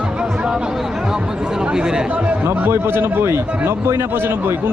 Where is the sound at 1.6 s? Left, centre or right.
Centre.